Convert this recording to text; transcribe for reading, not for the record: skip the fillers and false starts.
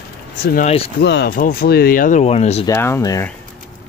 It's a nice glove. Hopefully the other one is down there.